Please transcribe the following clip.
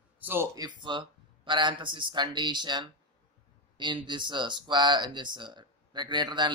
So if parenthesis condition in this square, in this greater than